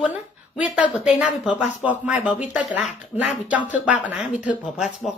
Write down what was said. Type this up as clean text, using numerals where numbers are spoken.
នវាទៅប្រទេសណាវាប្រើប៉ាសពតខ្មែរបើវាទៅកន្លែងណាវាចង់ធ្វើបាបអាណាវាធ្វើប្រើប៉ាសពត។